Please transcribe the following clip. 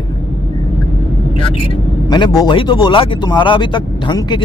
क्या चीज? मैंने वही तो बोला कि तुम्हारा अभी तक ढंग के।